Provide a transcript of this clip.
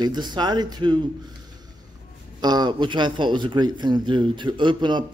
They decided to, which I thought was a great thing to do, to open up